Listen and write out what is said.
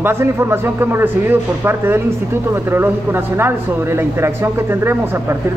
Con base en la información que hemos recibido por parte del Instituto Meteorológico Nacional sobre la interacción que tendremos a partir